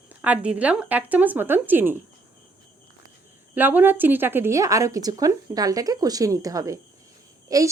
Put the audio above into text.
আর দিয়ে দিলাম 1 চামচ মতন চিনি। লবণ আর চিনিটাকে দিয়ে আরও কিছুক্ষণ ডালটাকে কষিয়ে নিতে হবে। এই।